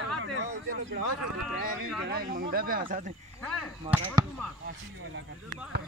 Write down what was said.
چلو بناؤ پھر، ترے وی جنا منگدا پیا سا تے مارا۔